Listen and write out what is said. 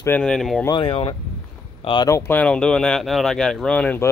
Spending any more money on it. I don't plan on doing that now that I got it running, but.